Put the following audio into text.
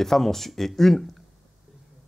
Les femmes ont et une.